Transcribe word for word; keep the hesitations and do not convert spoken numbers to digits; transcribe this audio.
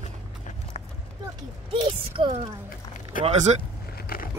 Look at this guy. What is it?